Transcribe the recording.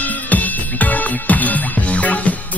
(no speech)